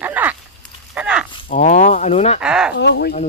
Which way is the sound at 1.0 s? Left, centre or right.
Centre.